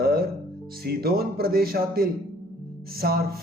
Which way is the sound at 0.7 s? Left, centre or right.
Right.